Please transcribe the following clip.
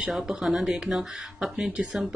पेशाब पखाना देखना, अपने जिस्म।